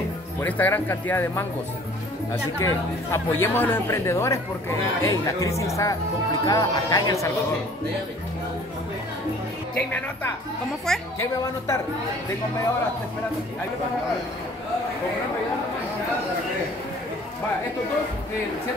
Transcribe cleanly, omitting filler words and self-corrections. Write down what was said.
Por esta gran cantidad de mangos. Así que apoyemos a los emprendedores porque hey, la crisis está complicada acá en El Salvador. ¿Quién me anota? ¿Cómo fue? ¿Quién me va a anotar? Tengo media hora, estoy esperando aquí. Ahí me van a agarrar. Va, estos dos,